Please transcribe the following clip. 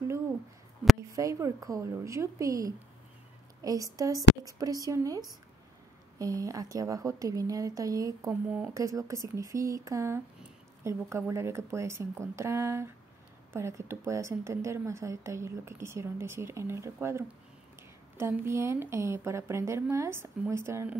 Blue, my favorite color, yuppie. Estas expresiones, aquí abajo te viene a detalle qué es lo que significa, el vocabulario que puedes encontrar, para que tú puedas entender más a detalle lo que quisieron decir en el recuadro. También, para aprender más, muestran.